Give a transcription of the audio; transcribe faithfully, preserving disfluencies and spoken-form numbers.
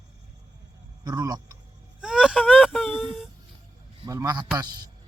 रडू लागतो. बलमा हताश.